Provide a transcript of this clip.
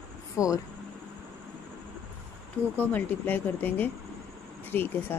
4। 2 को मल्टीप्लाई कर देंगे 3 के साथ।